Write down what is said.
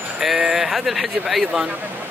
هذا الحزب أيضا.